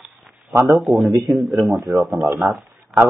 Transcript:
Pandao kubuni bising rwngmontri Ratanlal Nath.